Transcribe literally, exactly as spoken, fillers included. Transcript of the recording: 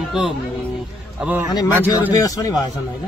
को अब अनि मान्छेहरू बेहोस पनि भएछन् होइन।